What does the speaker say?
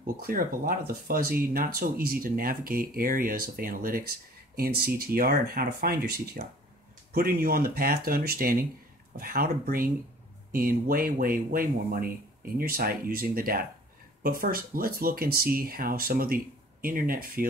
Will clear up a lot of the fuzzy, not so easy to navigate areas of analytics and CTR and how to find your CTR, putting you on the path to understanding of how to bring in way, way, way more money in your site using the data. But first, let's look and see how some of the internet fields.